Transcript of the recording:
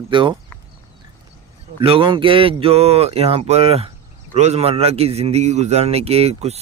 सकते हो लोगों के जो यहाँ पर रोज़मर्रा की ज़िंदगी गुजारने के कुछ।